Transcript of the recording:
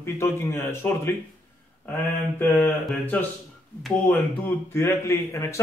Be talking shortly, and just go and do directly an example.